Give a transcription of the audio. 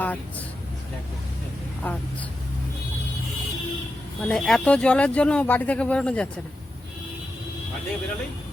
আচ্ছা আচ্ছা, মানে এত জলের জন্য বাড়ি থেকে বেরোনো যাচ্ছে না। বাড়ি থেকে বেরোলেই।